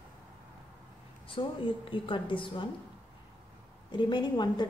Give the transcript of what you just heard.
So you cut this one. Remaining 1/3.